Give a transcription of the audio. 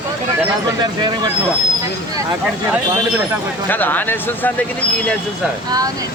కాదు, ఆ నరసింహ స్వామి దగ్గర నుంచి ఈ నరసింహ స్వామి.